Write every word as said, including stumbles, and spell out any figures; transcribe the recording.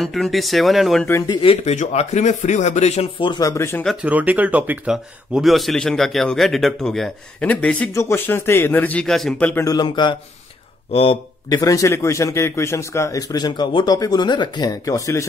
one twenty-seven and one twenty-eight पे जो आखिरी में free vibration, force vibration का थ्योरेटिकल टॉपिक था, वो भी ऑसिलेशन का क्या हो गया, डिडक्ट हो गया है। यानी बेसिक जो क्वेश्चंस थे एनर्जी का, सिंपल पेंडुलम का, डिफरेंशियल इक्वेशन के इक्वेशंस का, एक्सप्रेशन का, वो टॉपिक उन्होंने रखे हैं कि ऑसिलेशन।